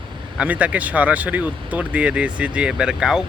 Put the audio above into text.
আমি তাকে সরাসরি উত্তর দিয়ে দিয়েছি যে এবার কাউ।